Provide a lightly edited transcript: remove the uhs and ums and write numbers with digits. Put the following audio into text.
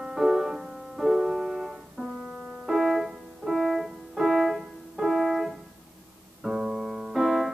(no speech)